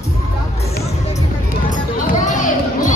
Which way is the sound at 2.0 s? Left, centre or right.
Left.